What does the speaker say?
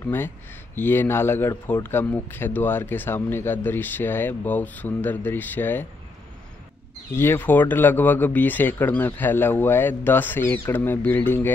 में। ये नालागढ़ फोर्ट का मुख्य द्वार के सामने का दृश्य है, बहुत सुंदर दृश्य है। ये फोर्ट लगभग 20 एकड़ में फैला हुआ है, 10 एकड़ में बिल्डिंग है।